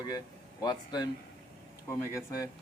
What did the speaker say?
Watch time কমে গেছে।